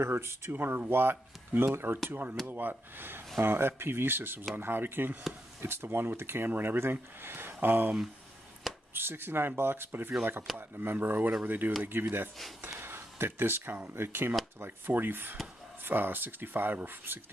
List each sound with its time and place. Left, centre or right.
0.0 s speech: right
0.5 s speech: right
8.9 s speech: right
12.6 s a sound: right
13.8 s speech: right